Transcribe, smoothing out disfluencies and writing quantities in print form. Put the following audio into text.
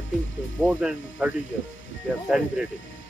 I think more than 30 years they are celebrating.